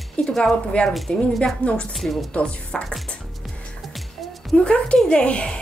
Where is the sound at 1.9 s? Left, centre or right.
Centre.